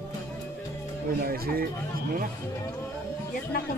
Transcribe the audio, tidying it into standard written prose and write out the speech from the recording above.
Uy, na si ano na? Yat na ko.